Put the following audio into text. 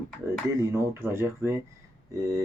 Deliğine oturacak ve